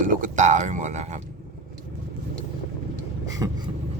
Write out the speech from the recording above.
ลูกตาไปหมดแล้วครับ